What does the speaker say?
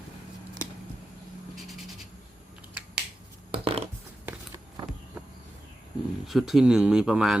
ชุดที่หนึ่งมีประมาณ